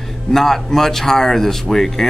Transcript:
Not much higher this week.